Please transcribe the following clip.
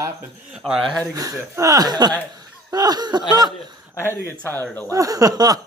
All right, I had to get Tyler to laugh.